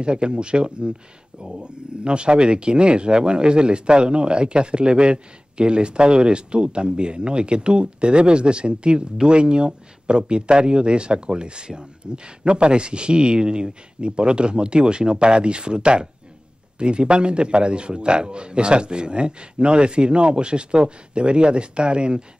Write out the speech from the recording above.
Que el museo no sabe de quién es, o sea, bueno, es del Estado, ¿no? Hay que hacerle ver que el Estado eres tú también, ¿no? Y que tú te debes de sentir dueño, propietario de esa colección. No para exigir ni por otros motivos, sino para disfrutar. Principalmente para disfrutar. Exacto, ¿eh? No decir: no, pues esto debería de estar en